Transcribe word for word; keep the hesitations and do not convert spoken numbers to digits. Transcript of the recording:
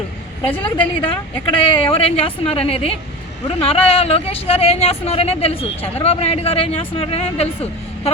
ప్రజలకు తెలియదా ఎక్కడ ఎవరేం చేస్తున్నారు అనేది? ఇప్పుడు నారా లోకేష్ గారు ఏం చేస్తున్నారు అనేది తెలుసు, చంద్రబాబు నాయుడు గారు ఏం చేస్తున్నారు అనేది తెలుసు.